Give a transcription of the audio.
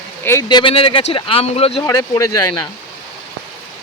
এই দেবেনের গাছের আমগুলো ঝড়ে পড়ে যায় না।